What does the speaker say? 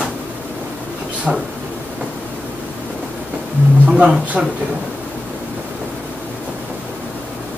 합살. 상관은 합살도 돼요.